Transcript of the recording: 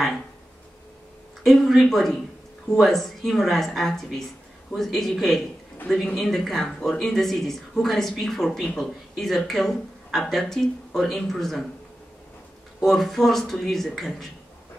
Everybody who was human rights activist, who was educated, living in the camp or in the cities, who can speak for people, either killed, abducted, or imprisoned, or forced to leave the country.